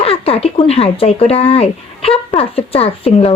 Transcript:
อากาศที่คุณหายใจก็ได้ ถ้าปราศจากสิ่งเหล่า